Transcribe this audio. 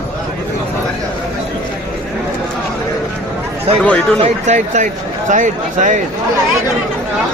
Side side side side side.